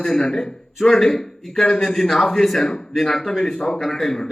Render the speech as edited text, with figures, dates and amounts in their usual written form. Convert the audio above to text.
ఏంటంటే చూడండి, ఇక్కడ నేను దీన్ని ఆఫ్ చేశాను. దీని అర్థం మీరు స్టవ్ కనెక్ట్ అయినట్టే.